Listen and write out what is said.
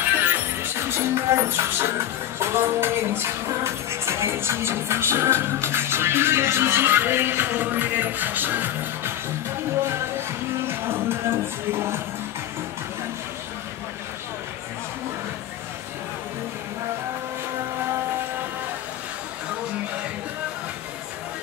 深情的出现，我为你牵挂，在季节风沙，像一个季节飞过月台上，当我那个听到了嘴巴。